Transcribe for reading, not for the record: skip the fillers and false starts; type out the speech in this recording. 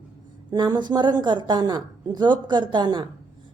नामस्मरण करताना, जप करताना.